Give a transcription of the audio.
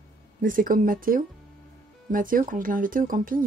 Mais c'est comme Mathéo. Mathéo, quand je l'ai invité au camping,